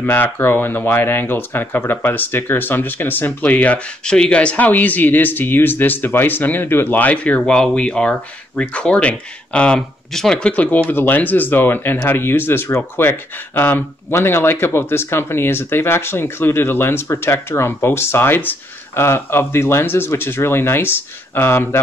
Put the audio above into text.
Macro and the wide angle is kind of covered up by the sticker. So I'm just going to simply show you guys how easy it is to use this device, and I'm going to do it live here while we are recording. Just want to quickly go over the lenses though and how to use this real quick. One thing I like about this company is that they've actually included a lens protector on both sides of the lenses, which is really nice. That